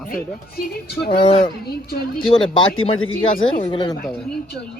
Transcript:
কি বলে বাটি মাটি কি কি আছে ওইগুলো কিনতে হবে।